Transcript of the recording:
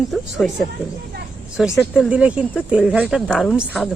কিন্তু সরষের তেলে, সরষের তেল দিলে কিন্তু তেল ঝালটা দারুণ স্বাদ।